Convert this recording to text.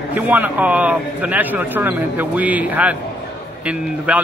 He won the national tournament that we had in the Valley.